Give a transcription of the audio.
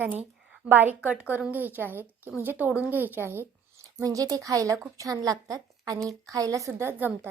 आणि बारीक कट करून घ्यायचे आहेत, म्हणजे तोडून घ्यायचे आहेत, म्हणजे ते खायला खूप छान लागतात आणि खायलासुद्धा जमतात.